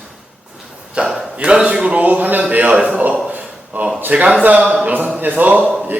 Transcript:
자, 이런 식으로 하면 돼요. 그래서 제가 항상 영상에서.